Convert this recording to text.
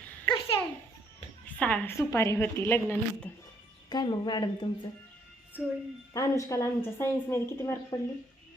सुपारी होती, लग्न नव्हतं. काय मग मॅडम तुमचं? अनुष्काला आमच्या सायन्समध्ये किती मार्क पडले?